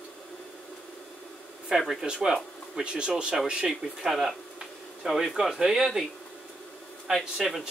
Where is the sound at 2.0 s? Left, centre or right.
Centre.